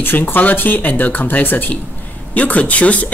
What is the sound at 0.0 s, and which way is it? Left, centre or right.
Speech, left.